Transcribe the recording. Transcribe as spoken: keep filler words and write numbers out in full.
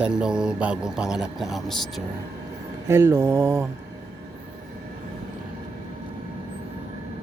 Nung bagong panganak na hamster. Hello.